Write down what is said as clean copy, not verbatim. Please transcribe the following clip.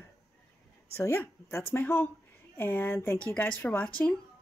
So yeah, that's my haul. And thank you guys for watching.